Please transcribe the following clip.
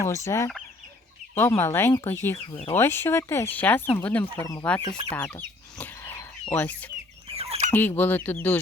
Вже помаленьку їх вирощувати, а з часом будемо формувати стадо. Ось. Їх було тут дуже.